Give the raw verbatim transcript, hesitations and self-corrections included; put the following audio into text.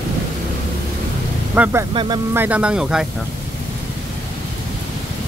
麦麦麦麦麦当当有开啊。